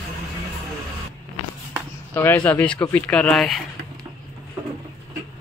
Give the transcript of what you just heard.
तो गाइस अभी इसको फिट कर रहा है।